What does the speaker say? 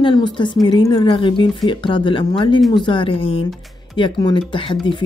المستثمرين الراغبين في إقراض الأموال للمزارعين، يكمن التحدي في